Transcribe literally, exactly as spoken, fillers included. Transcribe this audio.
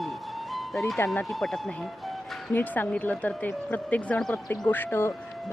तरी त्यांना ती पटत नाही. नीट सांगितलं तर ते प्रत्येकजण प्रत्येक गोष्ट.